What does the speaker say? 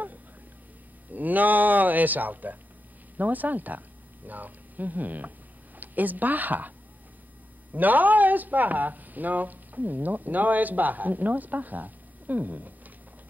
No es alta. No es alta. No. Es baja. No es baja. No. No, No es baja. No es baja.